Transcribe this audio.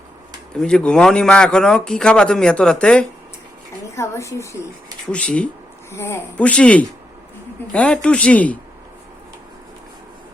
তুমি যে ঘুমাওনি মা এখনো, কি খাবা তুমি এত রাতে? আমি খাবো সুশি। সুশি? হ্যাঁ। পুষি? হ্যাঁ, টুসি।